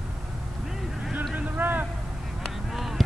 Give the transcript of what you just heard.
Should have been the ref.